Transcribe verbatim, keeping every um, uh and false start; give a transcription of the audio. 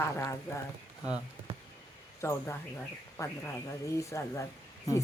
बारा हजार, हां. चौदा हजार, पंधरा हजार, वीस हजार.